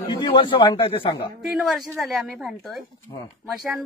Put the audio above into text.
किती वर्ष भांडताय ते सांगा. 3 वर्ष झाले आम्ही भांडतोय. मशान.